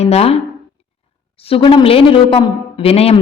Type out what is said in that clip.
సుగుణం లేని రూపం, వినయం.